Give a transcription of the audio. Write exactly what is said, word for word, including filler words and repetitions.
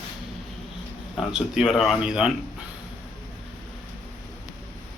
நான் சுற்றி வர ஆணி தான்.